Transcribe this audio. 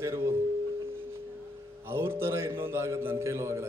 ಇರ್ಬೋದು, ಅವ್ರ ಥರ ಇನ್ನೊಂದು ಆಗೋದು ನನ್ನ ಕೈಲೂ ಆಗಲ್ಲ.